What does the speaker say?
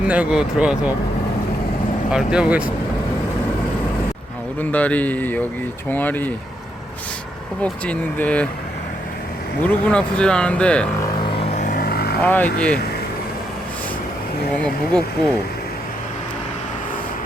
끝내고 들어와서 바로 뛰어보겠습니다. 오른다리 여기 종아리 허벅지 있는데 무릎은 아프지 않은데 이게 뭔가 무겁고.